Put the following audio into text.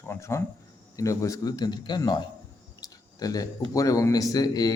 সমান সমান 3-এর উপর স্কোয়ার 3 তিরিকে 9। তাহলে উপর এবং নিচে এ।